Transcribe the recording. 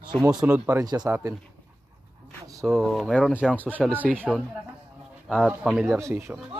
Sumusunod pa rin siya sa atin. So, meron na siyang socialization at familiarization.